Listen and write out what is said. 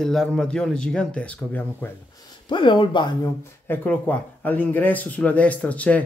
L'armadione gigantesco abbiamo quello. Poi abbiamo il bagno, eccolo qua, all'ingresso sulla destra c'è